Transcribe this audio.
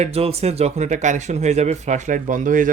জ্বলছে, যখন এটা কানেকশন হয়ে যাবে ফ্ল্যাশ লাইট বন্ধ হয়ে যাবে।